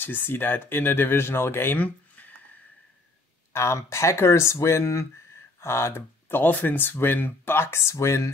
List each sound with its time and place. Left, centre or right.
0.0 s speech: left
3.5 s speech: left